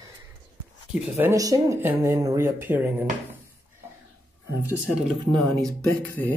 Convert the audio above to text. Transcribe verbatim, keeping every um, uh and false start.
Keeps vanishing and then reappearing, and I've just had a look now and he's back there.